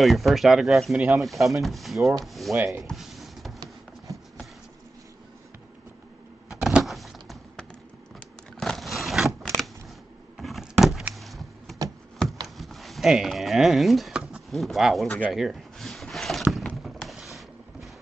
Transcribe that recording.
Your first autographed mini helmet coming your way. And, ooh, wow, what do we got here?